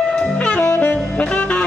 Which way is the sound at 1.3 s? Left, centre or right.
Centre.